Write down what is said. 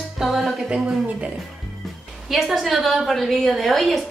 Todo lo que tengo en mi teléfono. Y esto ha sido todo por el vídeo de hoy.